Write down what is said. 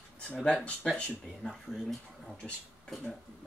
So that should be enough really. I'll just put that.